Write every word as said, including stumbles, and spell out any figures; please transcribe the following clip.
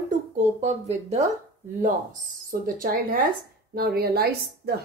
To cope up with the loss. So the child has now realized the